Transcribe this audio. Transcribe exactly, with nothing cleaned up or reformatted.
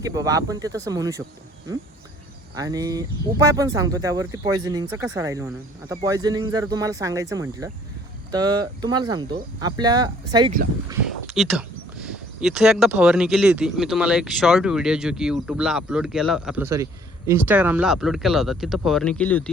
की बाबा आपण ते तसं म्हणू शकतो, हं? आणि उपाय पण सांगतो त्यावरती पॉयझनिंगचं कसं राहील म्हणून. आता पॉयझनिंग जर तुम्हाला सांगायचं म्हटलं तर तुम्हाला सांगतो, आपल्या साईडला इथं इथं एकदा फवारणी केली होती. मी तुम्हाला एक शॉर्ट व्हिडिओ जो की यूट्यूबला अपलोड केला, आपलं सॉरी, इंस्टाग्रामला अपलोड केला होता, तिथं फवारणी केली होती.